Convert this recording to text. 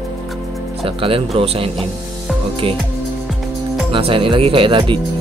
Kalian browse sign in. Oke. Nah, sign in lagi kayak tadi.